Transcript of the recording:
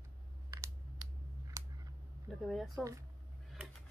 Mira qué bellas son.